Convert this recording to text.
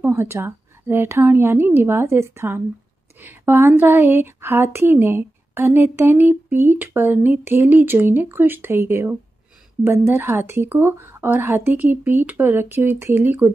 पहुंचा। રહેઠાણ यानी निवास स्थान। વાંદરાએ હાથીને અને તેની પીઠ પરની થેલી જોઈને ખુશ થઈ ગયો। बंदर हाथी को और हाथी की पीठ पर रखी हुई थैली को।